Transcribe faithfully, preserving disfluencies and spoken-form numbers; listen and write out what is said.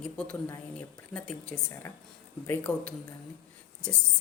తెగిపోతున్నాయని ఎప్పుడన్నా థింక్ చేశారా? బ్రేక్ అవుతుందని? జస్ట్.